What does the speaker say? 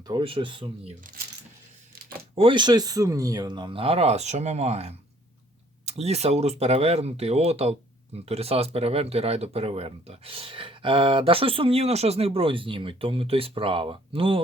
Ой, щось сумнівно. Ой, щось сумнівно. Гаразд, що ми маємо? Іса, Урус перевернутий, Отал, Турісас перевернутий, Райдо перевернута. Да щось сумнівно, що з них бронь знімуть, тому то й справа. Ну,